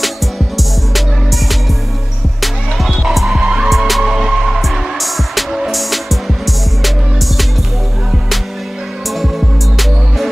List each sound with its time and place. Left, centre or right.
0.6 s music: centre
3.3 s music: centre
3.6 s music: centre
9.2 s music: centre